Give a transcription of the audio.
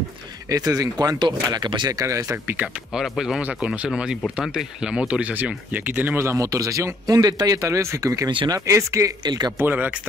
Esto es en cuanto a la capacidad de carga de esta pickup. Ahora pues vamos a conocer lo más importante, la motorización. Y aquí tenemos la motorización. Un detalle tal vez que mencionar es que el capó, la verdad que está